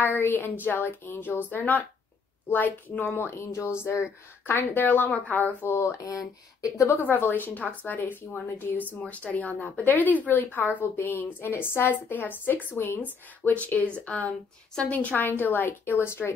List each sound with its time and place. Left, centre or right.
0.0 s speech: left
3.3 s speech: left
5.8 s speech: left
7.0 s speech: left